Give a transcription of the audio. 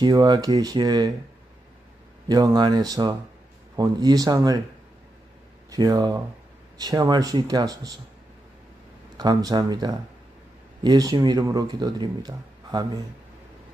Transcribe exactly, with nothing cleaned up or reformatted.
지혜와 계시의 영 안에서 본 이상을 주여 체험할 수 있게 하소서. 감사합니다. 예수님 이름으로 기도드립니다. 아멘.